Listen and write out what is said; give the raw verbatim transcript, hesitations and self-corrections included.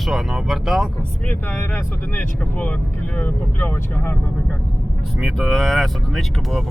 Що, на оберталку? Сміта А Р С одиничка була, покльовочка гарна така. Сміт А Р С одиничка була.